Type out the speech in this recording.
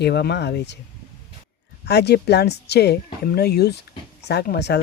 કહેવામાં આવે છે. આ જે પ્લાન્ટ્સ છે એમનો યુઝ શાક મસાલા.